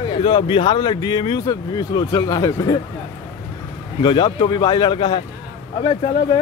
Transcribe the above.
ये तो बिहार वाला DMU से भी स्लो चल रहा है। गजब टोपी भाई लड़का है। अबे चलो बे।